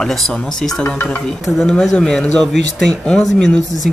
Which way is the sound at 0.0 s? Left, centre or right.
Centre.